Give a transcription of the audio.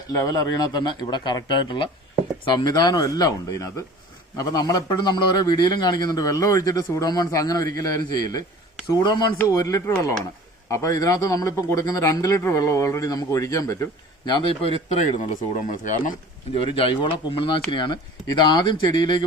Level അറിയണ തന്നെ ഇവിടെ കറക്റ്റായിട്ടുള്ള സംവിധാനം എല്ലാം ഉണ്ട് ഇതിനകത്ത്. അപ്പം നമ്മളെപ്പോഴും നമ്മൾ ഓരോ വീഡിയോയിലും കാണിക്കുന്നുണ്ട്, വെള്ളം ഒഴിച്ചിട്ട് സൂഡോമോണസ് അങ്ങനെ ഒരിക്കലും ആരും ചെയ്യില്ല. സൂഡോമോണസ് 1 ലിറ്റർ വെള്ളമാണ്. അപ്പോൾ ഇതിനകത്ത് നമ്മളിപ്പം കൊടുക്കുന്ന 2 ലിറ്റർ വെള്ളം ഓൾറെഡി നമുക്ക് ഒഴിക്കാൻ പറ്റും. ഞാൻ ഇപ്പോൾ ഒരു ഇത്ര ഇടുന്നുള്ളൂ സൂഡോമോണസ്. കാരണം ഒരു ജൈവവള കുമിൾനാശിനിയാണ്. ഇതാദ്യം ചെടിയിലേക്ക്.